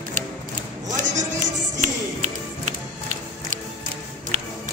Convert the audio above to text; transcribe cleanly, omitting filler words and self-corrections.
Владимир Лидский.